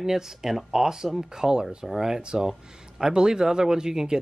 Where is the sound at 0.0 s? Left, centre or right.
Centre.